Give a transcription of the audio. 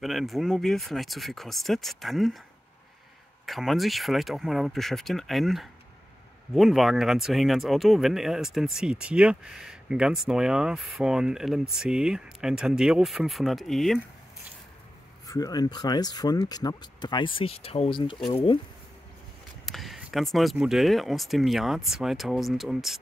Wenn ein Wohnmobil vielleicht zu viel kostet, dann kann man sich vielleicht auch mal damit beschäftigen, einen Wohnwagen ranzuhängen ans Auto, wenn er es denn zieht. Hier ein ganz neuer von LMC, ein Tandero 500e für einen Preis von knapp 30.000 Euro. Ganz neues Modell aus dem Jahr 2000.